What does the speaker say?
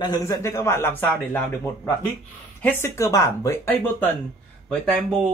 Đang hướng dẫn cho các bạn làm sao để làm được một đoạn beat hết sức cơ bản với Ableton, với tempo.